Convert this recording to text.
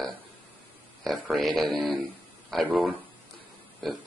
I have created in iBrewer with